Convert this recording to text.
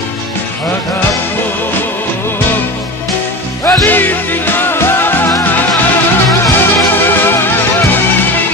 Αγαπώ αλήθινα.